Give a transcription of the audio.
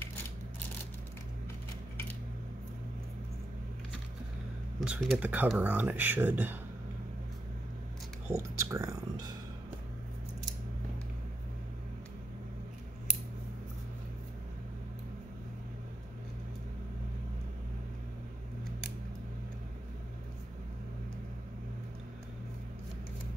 Once we get the cover on, it should hold its ground.